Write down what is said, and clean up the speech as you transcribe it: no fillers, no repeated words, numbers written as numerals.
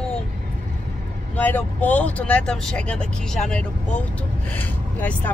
No aeroporto, né? Estamos chegando aqui já no aeroporto. Nós estamos.